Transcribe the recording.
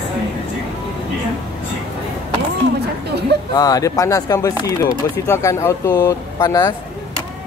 Oh, macam tu. Ha, dia panaskan besi tu. Besi tu akan auto panas.